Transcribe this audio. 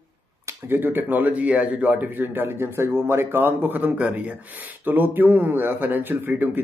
ये जो टेक्नोलॉजी है, ये जो आर्टिफिशियल इंटेलिजेंस है, वो हमारे काम को ख़त्म कर रही है, तो लोग क्यों फाइनेंशियल फ्रीडम की।